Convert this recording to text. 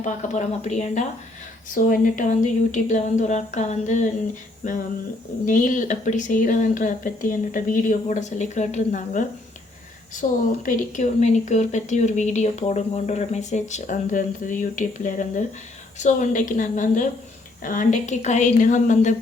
பார்க்க போகிறோம் அப்படியாண்டா. ஸோ என்னட்ட வந்து யூடியூப்பில் வந்து ஒரு அக்கா வந்து நெயில் எப்படி செய்கிறதுன்றதை பற்றி என்னட்ட வீடியோ போட சொல்லி கேட்டிருந்தாங்க. So pedicure manicure பற்றி ஒரு வீடியோ போடுங்கன்ற ஒரு மெசேஜ் வந்து இருந்தது யூடியூப்பில் இருந்து. ஸோ அன்றைக்கு நான் வந்து அன்றைக்கு கை நகம் வந்து.